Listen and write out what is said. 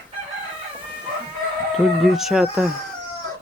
Тут дівчата.